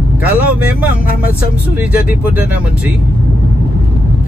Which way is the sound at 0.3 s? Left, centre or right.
Centre.